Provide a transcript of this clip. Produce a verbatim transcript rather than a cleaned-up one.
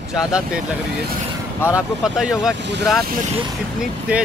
ज़्यादा तेज़ लग रही है। और आपको पता ही होगा कि गुजरात में धूप कितनी तेज़।